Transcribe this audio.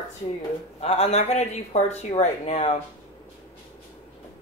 Two. I'm not gonna do part two right now.